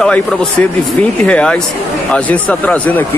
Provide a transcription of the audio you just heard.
Aí para você de R$ 20, a gente está trazendo aqui.